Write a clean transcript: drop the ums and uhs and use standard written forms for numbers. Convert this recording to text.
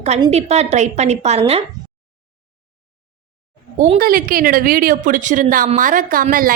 கண்டிப்பாக ட்ரை பண்ணி பாருங்கள். உங்களுக்கு என்னோடய வீடியோ பிடிச்சிருந்தா மறக்காமல்.